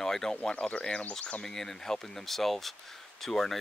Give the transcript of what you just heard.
I don't want other animals coming in and helping themselves to our nice